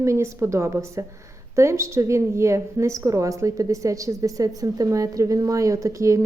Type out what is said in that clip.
Мені сподобався тим, що він є низькорослий, 50-60 см, він має отакі